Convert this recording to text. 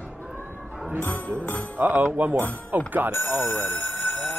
Uh-oh, one more. Oh, got it already.